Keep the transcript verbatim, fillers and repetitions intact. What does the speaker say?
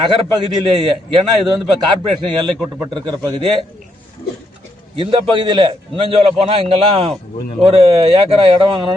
நகர்ப்பகுதியிலேயே, ஏன்னா இது வந்து இப்போ கார்பரேஷன் எல்லைக்குட்பட்டிருக்கிற பகுதி. இந்த பகுதியில் இன்னும் சொல்ல போனால் இங்கெல்லாம் ஒரு ஏக்கரா இடம் வாங்கணும்னா.